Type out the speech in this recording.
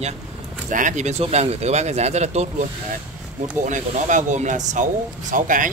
Nhá. Giá thì bên shop đang gửi tới bác cái giá rất là tốt luôn. Đấy. Một bộ này của nó bao gồm là 6 cái.